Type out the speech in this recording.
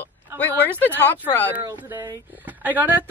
Wait, where's the top from? Girl today. I got it at